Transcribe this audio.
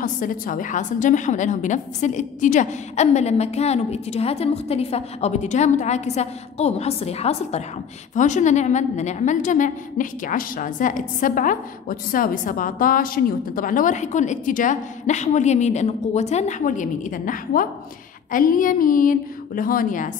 المحصلة تساوي حاصل جمعهم لأنهم بنفس الاتجاه. أما لما كانوا باتجاهات مختلفة أو باتجاهات متعاكسة، قوة محصلة حاصل طرحهم. فهون شو بدنا نعمل؟ بدنا نعمل جمع، نحكي 10 زائد 7 وتساوي 17 نيوتن. طبعا لو رح يكون الاتجاه نحو اليمين لأنه القوتان نحو اليمين، إذا نحو اليمين. ولهون يا.